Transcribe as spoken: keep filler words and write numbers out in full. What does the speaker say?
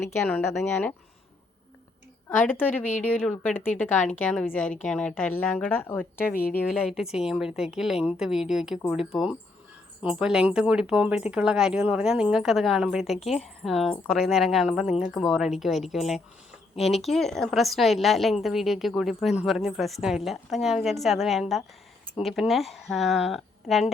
കാണിക്കാനുണ്ട്. അത് ഞാൻ അടുത്തൊരു വീഡിയോയിൽ ഉൾപ്പെടുത്തിയിട്ട് കാണിക്കാമെന്ന് വിചാരിക്കുകയാണ് കേട്ടോ. എല്ലാം കൂടെ ഒറ്റ വീഡിയോയിലായിട്ട് ചെയ്യുമ്പോഴത്തേക്ക് ലെങ്ത് വീഡിയോയ്ക്ക് കൂടിപ്പോവും. അപ്പോൾ ലെങ്ത് കൂടി പോകുമ്പോഴത്തേക്കുള്ള കാര്യമെന്ന് പറഞ്ഞാൽ നിങ്ങൾക്കത് കാണുമ്പോഴത്തേക്ക് കുറേ നേരം കാണുമ്പോൾ നിങ്ങൾക്ക് ബോറടിക്കുമായിരിക്കും അല്ലേ? എനിക്ക് പ്രശ്നമില്ല, ലെങ്ത് വീഡിയോയ്ക്ക് കൂടിപ്പോയെന്ന് പറഞ്ഞ് പ്രശ്നമില്ല. അപ്പം ഞാൻ വിചാരിച്ചു അത് വേണ്ട, എങ്കിൽ പിന്നെ രണ്ട്.